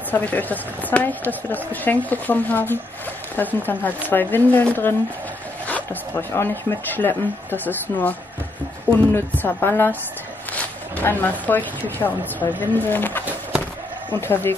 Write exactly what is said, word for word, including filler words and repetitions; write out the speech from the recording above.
Jetzt habe ich euch das gezeigt, dass wir das geschenkt bekommen haben. Da sind dann halt zwei Windeln drin. Das brauche ich auch nicht mitschleppen. Das ist nur unnützer Ballast. Einmal Feuchttücher und zwei Windeln. Unterwegs.